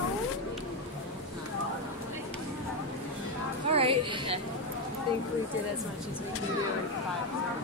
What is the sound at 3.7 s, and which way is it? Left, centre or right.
Music, centre.